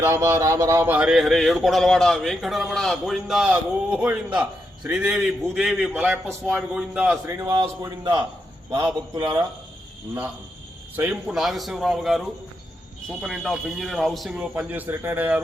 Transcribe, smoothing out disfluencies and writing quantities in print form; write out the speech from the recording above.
రామ రామ రామ హరే హరే. ఏడుకొండలవాడ వెంకటరమణ గోవింద గోవింద. శ్రీదేవి భూదేవి మలయప్ప స్వామి గోవింద, శ్రీనివాస్ గోవింద. మహాభక్తులారా, స్వయంపు నాగశివరావు గారు superintendent of engineer హౌసింగ్లో పనిచేసి retired అయ్యారు.